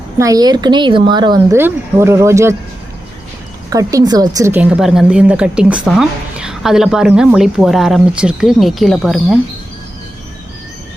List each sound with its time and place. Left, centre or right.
0.2 s speech: centre
3.7 s a woman's voice: centre